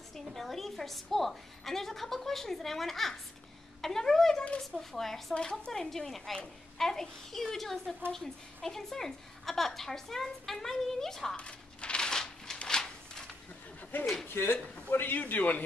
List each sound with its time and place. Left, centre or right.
0.3 s a woman's voice: centre
5.3 s a woman's voice: left
5.7 s a woman's voice: centre
11.3 s a sound: left
13.9 s a man's voice: left